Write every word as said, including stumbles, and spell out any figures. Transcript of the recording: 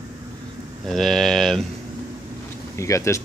And then you got this.